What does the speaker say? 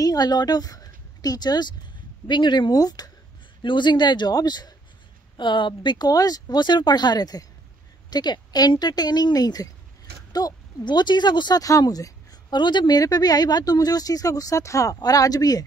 A lot of teachers being removed, losing their jobs because वो सिर्फ पढ़ा रहे थे, ठीक है, एंटरटेनिंग नहीं थे। तो वो चीज़ का गुस्सा था मुझे, और वो जब मेरे पे भी आई बात तो मुझे उस चीज़ का गुस्सा था और आज भी है।